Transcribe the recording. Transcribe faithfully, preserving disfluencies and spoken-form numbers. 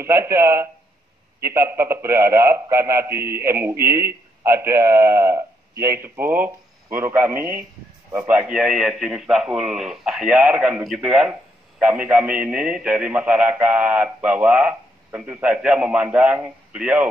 Saja kita tetap berharap karena di M U I ada Kiai Sepuh, guru kami, Bapak Kiai Haji Miftahul Akhyar, kan begitu kan. Kami-kami ini dari masyarakat bawah tentu saja memandang beliau.